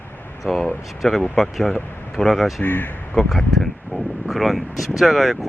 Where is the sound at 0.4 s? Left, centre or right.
Centre.